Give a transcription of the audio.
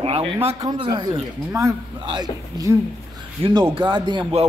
I'm not coming out here. You know goddamn well.